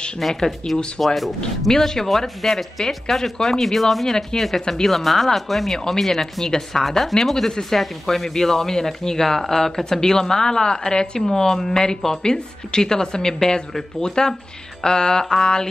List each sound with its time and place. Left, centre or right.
0.2 s speech: centre
0.7 s speech: centre
1.0 s speech: centre
1.7 s speech: centre
2.0 s speech: centre
4.6 s a woman's voice: left
4.8 s a woman's voice: centre; by 15.7 s left